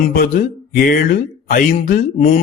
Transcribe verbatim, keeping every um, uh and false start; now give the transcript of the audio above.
ஒன்பது ஏழு ஐந்து மூன்று.